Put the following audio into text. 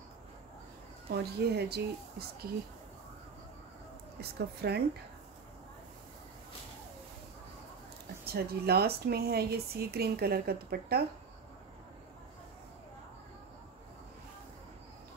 और ये है जी इसका फ्रंट। अच्छा जी, लास्ट में है ये सी ग्रीन कलर का दुपट्टा।